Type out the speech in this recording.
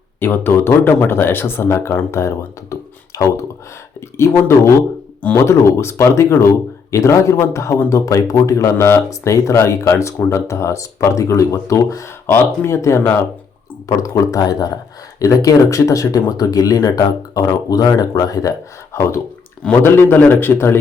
ಇವತ್ತು ದೊಡ್ಡ ಮಟ್ಟದ ಯಶಸ್ಸನ್ನು ಕಾಣ್ತಾ ಇರುವಂಥದ್ದು. ಹೌದು, ಈ ಒಂದು ಮೊದಲು ಸ್ಪರ್ಧಿಗಳು ಎದುರಾಗಿರುವಂತಹ ಒಂದು ಪೈಪೋಟಿಗಳನ್ನು ಸ್ನೇಹಿತರಾಗಿ ಕಾಣಿಸಿಕೊಂಡಂತಹ ಸ್ಪರ್ಧಿಗಳು ಇವತ್ತು ಆತ್ಮೀಯತೆಯನ್ನು ಪಡೆದುಕೊಳ್ತಾ ಇದ್ದಾರೆ. ಇದಕ್ಕೆ ರಕ್ಷಿತಾ ಶೆಟ್ಟಿ ಮತ್ತು ಗಿಲ್ಲಿ ನಟ ಅವರ ಉದಾಹರಣೆ ಕೂಡ ಇದೆ. ಹೌದು, ಮೊದಲಿನಿಂದಲೇ ರಕ್ಷಿತಾಳಿ.